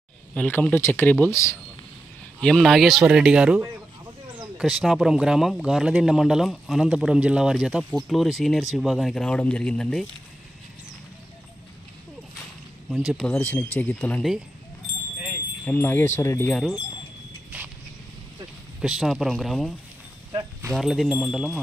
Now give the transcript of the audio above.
Welcome to Chakri bulls. M Nageswara Reddy గారు, కృష్ణాపురం గ్రామం, గార్లదిన్నె మండలం, అనంతపురం జిల్లా వారి జత పుట్లూరు సీనియర్స్ విభాగానికి రావడం జరిగిందండి. మంచి ప్రదర్శన ఇచ్చే గిత్తలండి. ఎం నాగేశ్వర రెడ్డి గారు, కృష్ణాపురం గ్రామం, గార్లదిన్నె మండలం.